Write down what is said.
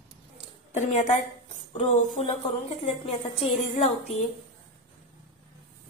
तर मी आता फुलं करून घेतलेत, मी आता चेरीज लावतीये.